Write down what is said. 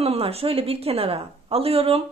Hanımlar şöyle bir kenara alıyorum.